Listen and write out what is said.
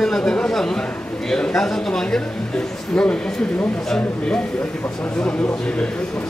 En la terraza, ¿no? ¿Alcanza tu manguera? No, lo que pasa es que no pasando por rápido, hay que pasar, yo lo veo.